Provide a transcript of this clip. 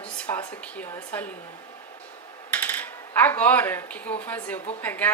Desfaço aqui, ó, essa linha. Agora, o que que eu vou fazer? Eu vou pegar